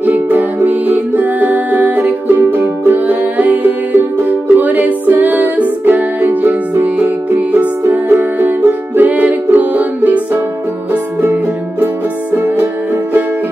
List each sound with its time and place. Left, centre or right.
0.0 s music: right